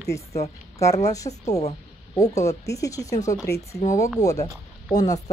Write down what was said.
Правительства Карла VI около 1737 года. Он